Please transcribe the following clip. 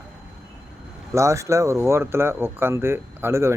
லாஸ்ட்டில் ஒரு ஓரத்தில் உட்காந்து அழுக.